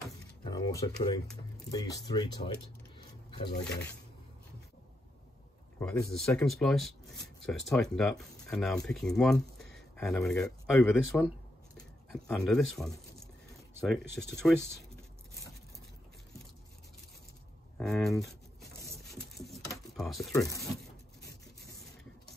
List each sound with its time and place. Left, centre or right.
0.4 s a sound: centre
1.7 s speech: centre
6.1 s speech: centre
17.7 s speech: centre
19.4 s a sound: centre
20.3 s speech: centre
21.2 s printer: left